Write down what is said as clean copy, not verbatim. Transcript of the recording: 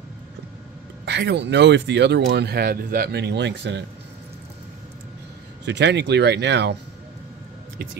I don't know if the other one had that many links in it. So technically right now, it's